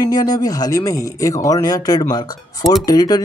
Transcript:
India ने अभी हाल ही में ही एक और नया trademark Ford territory.